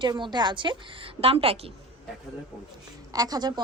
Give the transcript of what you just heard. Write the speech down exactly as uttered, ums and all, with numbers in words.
এর মধ্যে আছে। দামটা কি? এক হাজার পঞ্চাশ। এক হাজার।